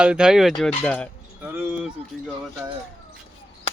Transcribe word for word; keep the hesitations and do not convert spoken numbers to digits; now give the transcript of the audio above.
ચાલુ થયું જોરદાર. ખરું શૂટિંગ હવે થાય.